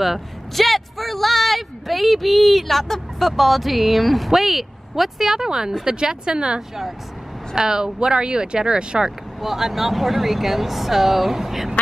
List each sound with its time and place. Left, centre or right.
0.6 s speech: centre
5.4 s speech: centre
9.4 s speech: centre